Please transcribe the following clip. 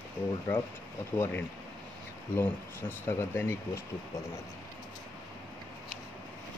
Overdraft अथवा ऋण, loan, संस्था का दैनिक वस्तु उत्पादन आदि।